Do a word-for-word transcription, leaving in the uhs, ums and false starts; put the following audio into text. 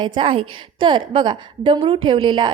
आहे. तर बघा, डमरू ठेवलेला.